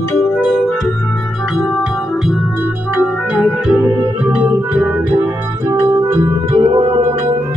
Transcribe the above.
Nag-iisa.